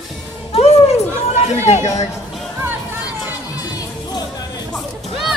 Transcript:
Woo! Here we go, guys.